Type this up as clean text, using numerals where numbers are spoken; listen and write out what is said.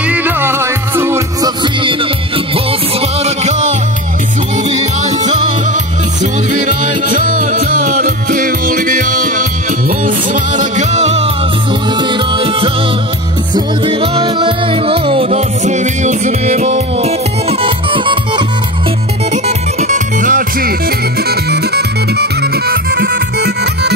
Fina i curica fina, Osman Aga, sudbina je ta, sudbina je ta, da te volim ja. Osman Aga, sudbina je ta, sudbina je Lejlo, da se mi uzmemo. Znači,